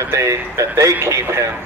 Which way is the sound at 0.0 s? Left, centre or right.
Right.